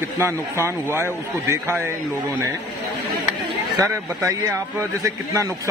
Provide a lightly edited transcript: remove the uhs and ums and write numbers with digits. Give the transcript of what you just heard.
कितना नुकसान हुआ है उसको देखा है इन लोगों ने। सर बताइए आप, जैसे कितना नुकसान।